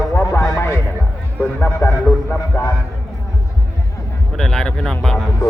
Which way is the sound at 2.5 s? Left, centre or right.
Left.